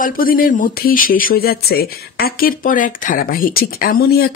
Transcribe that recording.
অল্পদিনের মধ্যেই শেষ হয়ে যাচ্ছে একের পর এক ধারাবাহিক। ঠিক এমনই এক